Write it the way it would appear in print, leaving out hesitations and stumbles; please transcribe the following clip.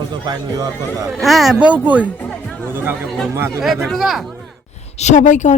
হ্যাঁ, বউ কই? সবাইকে।